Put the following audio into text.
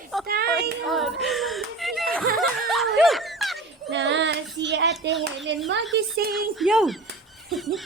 Tayo na si Ate Helen magising. Yo!